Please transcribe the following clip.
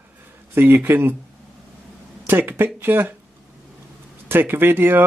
So you can take a picture, take a video.